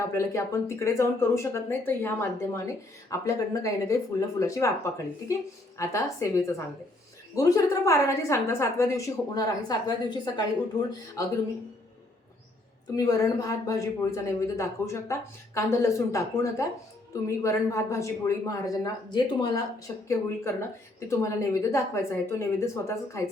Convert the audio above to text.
आपल्याला की आपण तिकडे जाऊन करू शकत नाही, तर ह्या माध्यमाने आपल्याकडनं काही ना काही फुलं फुलाची वाट पाकळी. ठीक आहे, आता सेवेचं सांगते. गुरुचरित्र पारायणाची सांगता सातव्या दिवशी होणार आहे. सातव्या दिवशी सकाळी उठून अगदी तुम्ही वरण भात भाजी पोळीचा नैवेद्य दाखवू शकता. कांदा लसूण टाकू नका. तुम्ही वरण भात भाजी पोळी महाराजांना जे तुम्हाला शक्य होईल करणं ते तुम्हाला नैवेद्य दाखवायचा आहे. तो नैवेद्य स्वतःच खायचा.